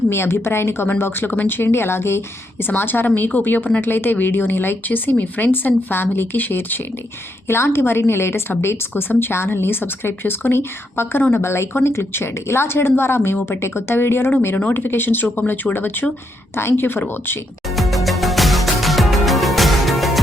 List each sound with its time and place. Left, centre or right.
0.1 s a woman's voice: left
17.7 s music: centre